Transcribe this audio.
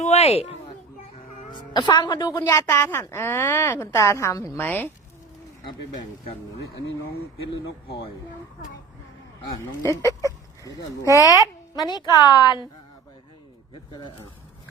ด้วย ฟังคนดูคุณยายตาทำคุณตาทำเห็นไหม เอาไปแบ่งกันอันนี้น้องเพชรหรือน้องพลอย น้องเพชรอะลูก เพชรมานี่ก่อน เอาไปให้เพชรก็ได้อ่ะ